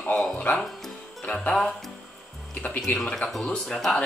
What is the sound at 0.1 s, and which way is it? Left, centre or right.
Speech, left.